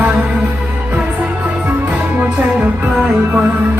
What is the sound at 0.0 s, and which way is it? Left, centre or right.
Music, right.